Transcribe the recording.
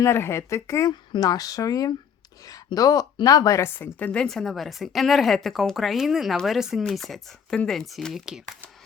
Енергетики нашої на вересень. Тенденція на вересень. Енергетика України на вересень місяць. Тенденції які?